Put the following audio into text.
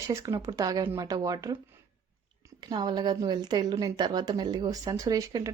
చేసుకున్నప్పుడు తాగాను అనమాట వాటర్. నా వల్ల కాదు, నువ్వు వెళ్తే వెళ్ళు, నేను తర్వాత మెల్లిగా వస్తాను. సురేష్ కంటే.